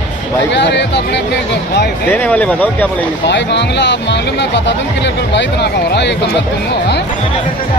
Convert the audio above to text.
भाई यार ये तो अपने अपने भाई देने वाले बताओ क्या बोलेंगे भाई। मांग लो आप मांग लो, मैं बता दूं क्लियर कर भाई इतना का हो रहा है, एक मत सुनो।